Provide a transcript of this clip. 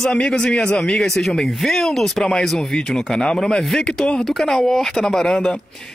Amigos e minhas amigas, sejam bem-vindos para mais um vídeo no canal. Meu nome é Victor, do canal Horta na Varanda.